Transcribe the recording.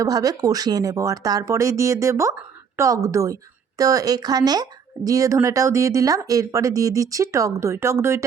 ভাবে কষিয়ে নেব। আর তারপরেই দিয়ে দেব টক দই। তো এখানে জিরে ধনেটাও দিয়ে দিলাম। এরপরে দিয়ে দিচ্ছি টক দই। টক দইটা।